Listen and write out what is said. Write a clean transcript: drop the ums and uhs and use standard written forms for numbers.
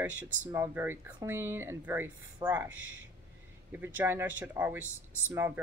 Should smell very clean and very fresh. Your vagina should always smell very